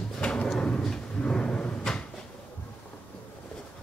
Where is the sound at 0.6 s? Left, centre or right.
Centre.